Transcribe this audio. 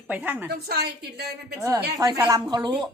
ไปทางน่ะ ตรงซอยติดเลยมันเป็น เออ สี่แยก ซอยสลัมเขารู้